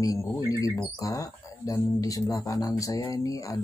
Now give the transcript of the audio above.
Minggu ini dibuka, dan di sebelah kanan saya ini ada.